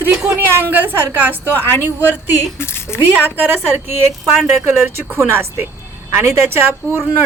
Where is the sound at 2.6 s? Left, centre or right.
Left.